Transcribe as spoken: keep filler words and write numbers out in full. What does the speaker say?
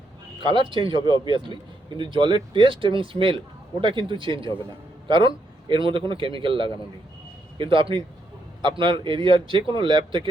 Colour change হবে obviously, কিন্তু জলের টেস্ট এবং স্মেল ওটা কিন্তু চেঞ্জ হবে না, কারণ এর মধ্যে কোনো কেমিক্যাল লাগানো নেই। কিন্তু আপনি আপনার এরিয়ার যে কোনো ল্যাব থেকে।